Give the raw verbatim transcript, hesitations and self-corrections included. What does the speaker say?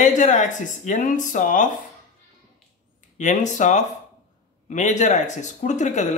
Major axis, ends of ends of major axis கொடுத்துருக்கிறதுல.